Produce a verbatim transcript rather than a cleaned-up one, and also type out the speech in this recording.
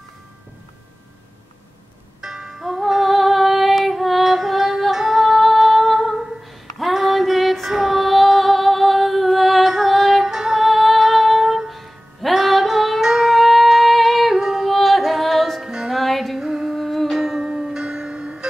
I have a love, and it's all that I have. Cabaret, what else can I do?